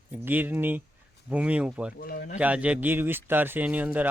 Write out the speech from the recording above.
ગીરની ભૂમિ ઉપર, કે આ જે ગીર વિસ્તાર છે એની અંદર.